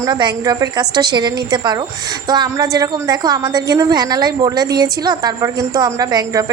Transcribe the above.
Bank ড্রপের কাজটা সেরে নিতে পারো। তো আমরা যেরকম দেখো আমাদের কিন্তু ভ্যানালাই বলে দিয়েছিল, তারপর কিন্তু আমরা ব্যাংক ড্রপের।